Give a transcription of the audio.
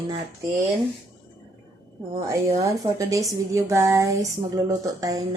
Natin. Oh, ayun. For today's video guys, magluluto tayo.